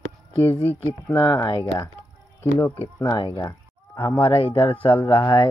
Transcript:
KG कितना आएगा, kilo कितना आएगा। हमारा इधर चल रहा है।